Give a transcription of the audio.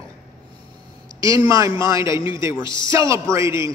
In my mind, I knew they were celebrating.